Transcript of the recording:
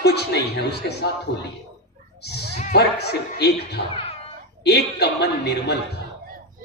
कुछ नहीं है, उसके साथ होली है। फर्क सिर्फ एक था, एक का मन निर्मल था।